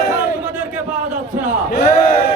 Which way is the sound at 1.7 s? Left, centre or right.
Left.